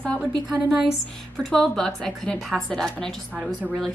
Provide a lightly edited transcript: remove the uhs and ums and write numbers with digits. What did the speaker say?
Thought would be kind of nice. For 12 bucks, I couldn't pass it up, and I just thought it was a really